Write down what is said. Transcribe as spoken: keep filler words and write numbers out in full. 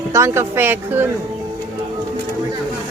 ตอนกาแฟขึ้น ไม่ขึ้น